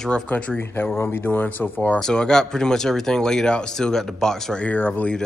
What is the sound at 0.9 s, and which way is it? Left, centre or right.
Speech, left.